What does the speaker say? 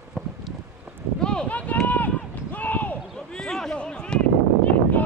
No!